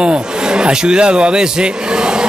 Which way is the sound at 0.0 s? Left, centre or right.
Right.